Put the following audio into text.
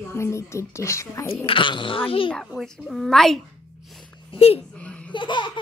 When he did this smiling man, that was mine.